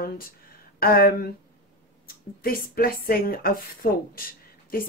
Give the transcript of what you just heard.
This blessing of thought, this